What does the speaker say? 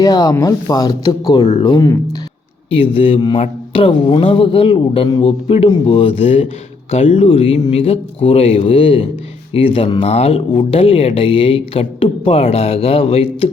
குறையாமல் பார்த்து கொள்ளும். இது மற்ற உணவுகள் உடன் ஒப்பிடும்போது கல்லூரி மிக குறைவு. இதனால் உடல் எடையை கட்டுப்பாடாக வைத்து.